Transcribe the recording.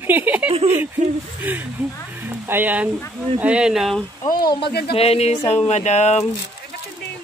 Ayan. Ayan oh. Oo, maganda. Ayan yung isang madam.